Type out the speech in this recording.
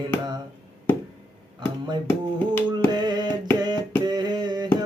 না, আমায় ভুলে যেতে।